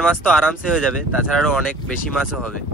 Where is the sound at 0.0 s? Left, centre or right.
Centre.